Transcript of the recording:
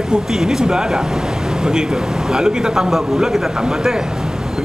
Putih ini sudah ada, begitu. Lalu kita tambah gula, kita tambah teh.